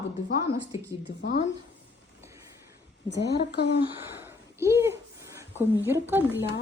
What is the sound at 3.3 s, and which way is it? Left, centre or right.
Speech, left.